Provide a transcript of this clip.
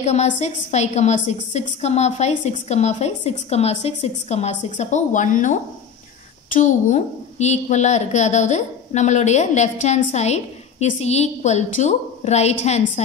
Comma 6, 5 comma 6, 6 comma 5, 6 comma 5, 6 comma 6, 6 comma 6. அப்போ 1உம் 2வும் ஈக்குவலாக இருக்குது. அதாவது நம்மளுடைய left hand side is equal to right hand side.